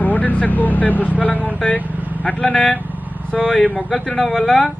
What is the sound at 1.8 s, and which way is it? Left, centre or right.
Vehicle, right.